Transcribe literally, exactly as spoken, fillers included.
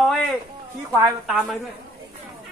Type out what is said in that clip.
ไอ้ขี้ควายมาตามมาด้วย